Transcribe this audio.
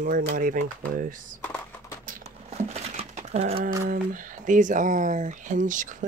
We're not even close. These are hinge